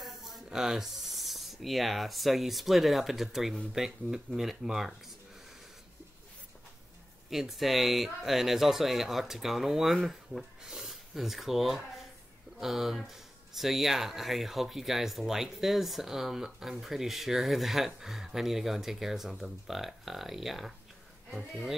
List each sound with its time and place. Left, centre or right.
0.0 s speech: centre
7.2 s speech: centre